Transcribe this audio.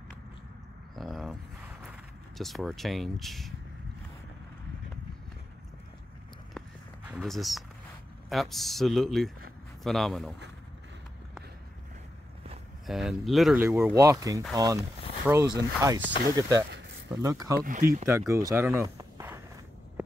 Just for a change. And this is absolutely phenomenal. And literally we're walking on frozen ice. Look at that. But look how deep that goes. I don't know.